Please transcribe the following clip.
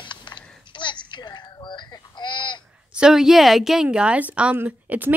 Let's go. So yeah, again guys, it's me.